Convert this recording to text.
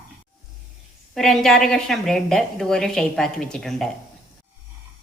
ഒരു 5-6 കഷ്ണം ബ്രെഡ് ഇതുപോലെ ഷേപ്പാക്കി വെച്ചിട്ടുണ്ട്.